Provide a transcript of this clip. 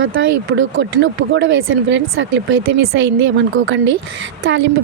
తర్వాత ఇప్పుడు కొట్టిన ఉప్పు కూడా వేసాను ఫ్రెండ్స్. ఆ క్లిప్ అయితే మిస్ అయింది, ఏమనుకోకండి. తాలింపు.